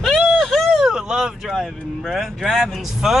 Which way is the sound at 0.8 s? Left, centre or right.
Centre.